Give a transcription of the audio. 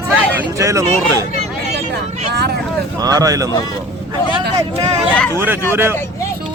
അഞ്ചയില 100 രൂപ, ആറയില 100 രൂപ. ചൂര ചൂര.